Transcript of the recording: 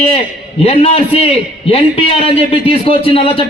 NRC, NPR అని చెప్పి తీసుకొచ్చి నల్ల.